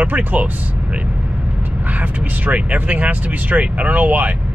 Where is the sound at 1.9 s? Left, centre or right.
Right.